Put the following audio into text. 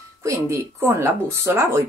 Quindi con la bussola voi